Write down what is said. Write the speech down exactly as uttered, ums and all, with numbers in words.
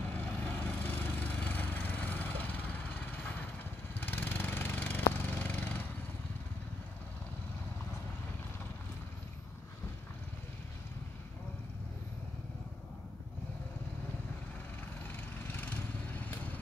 (no speech)